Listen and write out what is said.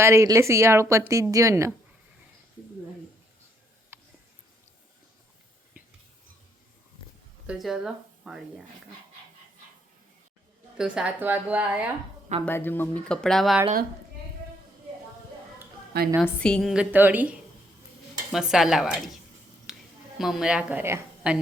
એટલે શિયાળો પતી જ ગયો ને. તો ચલો મળીએ આગળ. તો 7 વાગવા આવ્યા. આ બાજુ મમ્મી કપડાં વાળે અને સિંગ તળી મસાલાવાળી મમરા કર્યા. અને.